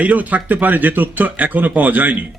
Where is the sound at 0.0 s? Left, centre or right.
Right.